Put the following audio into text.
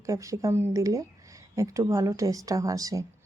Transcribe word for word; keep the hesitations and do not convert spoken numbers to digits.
Capsicum দিলে একটু ভালো টেস্টটা আসে।